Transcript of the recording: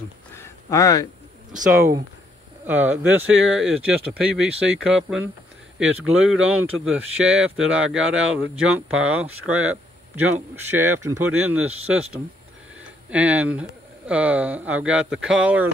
All right, so this here is just a PVC coupling. It's glued onto the shaft that I got out of the junk pile, scrap junk shaft, and put in this system. And I've got the collar.